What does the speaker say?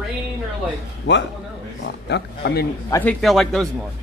Rain or like What? I mean, I think they'll like those more.